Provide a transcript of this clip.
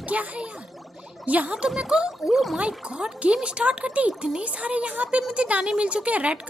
क्या है यार, यहाँ तो मेरे को ओ my God game start करते इतने सारे यहाँ पे मुझे दाने मिल चुके हैं। रेड।